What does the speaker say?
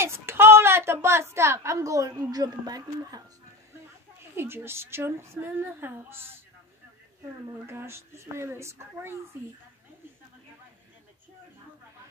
It's cold at the bus stop. I'm going and jumping back in the house. He just jumps in the house. Oh my gosh, this man is crazy.